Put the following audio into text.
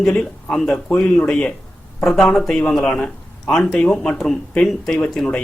ஊஞ்சலில் அந்த கோயிலினுடைய பிரதான தெய்வங்களான ஆண் தெய்வம் மற்றும் பெண் தெய்வத்தினுடைய.